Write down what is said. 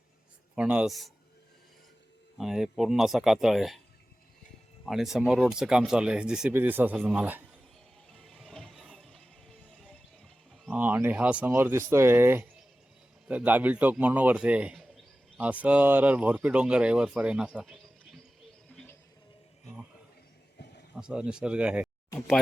फणस आणि हे पूर्ण असा कातळ आहे. आणि समोर रोडचं काम चालू आहे. JCB दिसत असेल तुम्हाला. आणि हा समोर दिसतोय तर दाबिल टोक म्हणून वरती आहे. हा सरळ भोरपी डोंगर आहे वरपर्यंत असा. असा निसर्ग आहे. पाय.